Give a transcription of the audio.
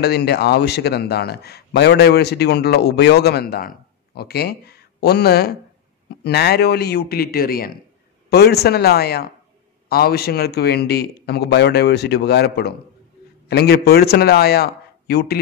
അതിന്റെ ആവശ്യകത എന്താണ്? ബയോഡൈവേഴ്സിറ്റി കൊണ്ടുള്ള ഉപയോഗം എന്താണ്? ഓക്കെ, ഒന്ന് നാരോലി യൂട്ടിലിറ്റേറിയൻ, പേഴ്സണലായ ആവശ്യങ്ങൾക്ക് വേണ്ടി നമുക്ക് ബയോഡൈവേഴ്സിറ്റി ഉപകാരപ്പെടും, അല്ലെങ്കിൽ പേഴ്സണലായ.